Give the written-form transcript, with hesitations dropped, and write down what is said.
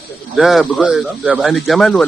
ده بعين الجمل ولا؟